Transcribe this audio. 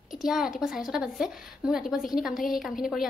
এতিয়া ৰাতিপুৱা 6:30 বাজিছে। মোৰ ৰাতিপুৱা যিখিনি কাম থাকে সেই কামখিনি কৰি।